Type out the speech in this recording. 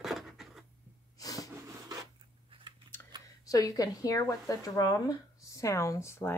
So you can hear what the drum sounds like.